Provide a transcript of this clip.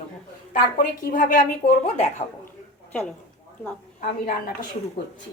তারপরে কিভাবে আমি করব দেখাবো। চলো না, আমি রান্নাটা শুরু করছি।